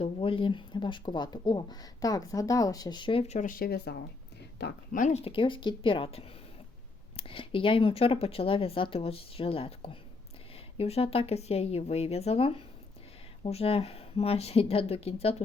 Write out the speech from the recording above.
Доволі важкувато. О, так, згадала ще, що я вчора ще в'язала. Так, в мене ж такий ось кіт-пірат. І я йому вчора почала в'язати ось жилетку. І вже так ось я її вив'язала. Уже майже йде до кінця. Тут.